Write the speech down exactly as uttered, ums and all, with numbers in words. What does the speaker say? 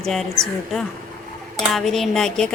വിചാരിച്ചു കേട്ടോ. രാവിലെ ഉണ്ടാക്കിയ.